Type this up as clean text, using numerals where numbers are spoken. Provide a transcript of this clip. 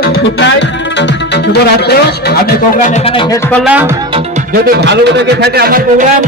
Good night, শুভরাত্র। আমি programme এখানে শেষ করলাম। যদি ভালো লেগে থাকে আমার প্রোগ্রাম।